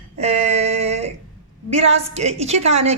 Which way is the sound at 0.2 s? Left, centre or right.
Centre.